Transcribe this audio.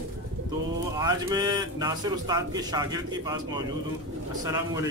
तो आज मैं नासिर उस्ताद के शागिर्द के पास मौजूद हूँ। अस्सलाम।